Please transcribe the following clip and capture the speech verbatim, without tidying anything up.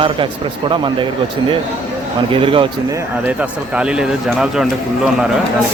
Konark express కూడా మన దగ్గరికి వచ్చింది, మనకి ఎదురుగా వచ్చింది. అదైతే అసలు ఖాళీ లేదు, జనాలు చూడండి ఫుల్ ఉన్నారు దానికి.